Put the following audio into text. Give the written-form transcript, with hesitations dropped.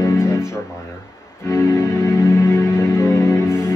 F sharp minor. Then it goes.